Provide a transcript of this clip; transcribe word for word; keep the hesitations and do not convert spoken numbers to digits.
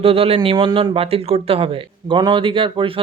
দলের নিবন্ধন বাতিল করতে হবে। গণঅধিকার পরিষদ।